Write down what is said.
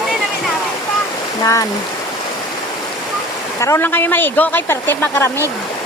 Nan. Karon lang kami maligo kay perte pa karamig.